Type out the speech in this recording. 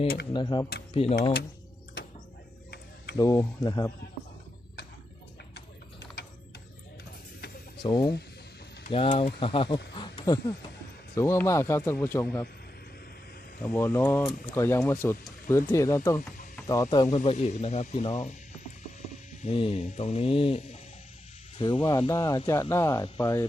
นะครับ พี่น้อง ดูนะครับ สูง ยาวขาว สูงมากๆครับท่านผู้ชมครับ ข้างบนโน้นก็ยังไม่สุดพื้นที่เราต้องต่อเติมขึ้นไปอีกนะครับ พี่น้อง นี่ตรงนี้ ถือว่าน่าจะได้ไป